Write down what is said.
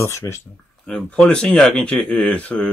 35 Polisin yəqin ki,